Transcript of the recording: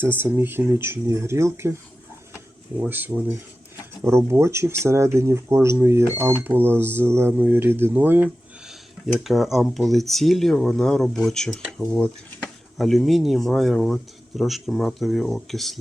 Це самі хімічні грілки. Ось вони робочі. Всередині в кожної ампула з зеленою рідиною, яка ампули цілі, вона робоча. От. Алюміній має от трошки матові окисли.